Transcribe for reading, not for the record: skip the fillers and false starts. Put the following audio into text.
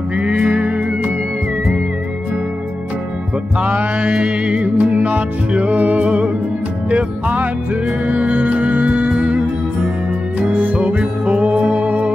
You, but I'm not sure if I do. So before.